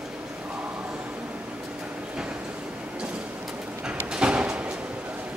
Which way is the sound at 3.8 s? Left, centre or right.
Centre.